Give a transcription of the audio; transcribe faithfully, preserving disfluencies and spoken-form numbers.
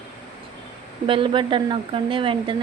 Bell button నొక్కండి. వెంటనే.